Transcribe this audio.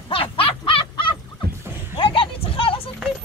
רגע, אני צריכה לעשות פיפי.